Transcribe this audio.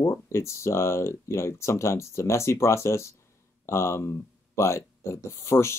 It's sometimes it's a messy process, but the first